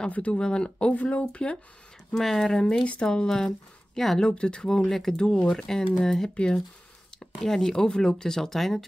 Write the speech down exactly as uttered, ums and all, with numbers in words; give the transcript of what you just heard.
Af en toe wel een overloopje. Maar uh, meestal uh, ja, loopt het gewoon lekker door. En uh, heb je, ja, die overloop is altijd natuurlijk.